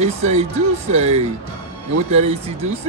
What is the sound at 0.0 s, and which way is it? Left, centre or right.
Speech, centre.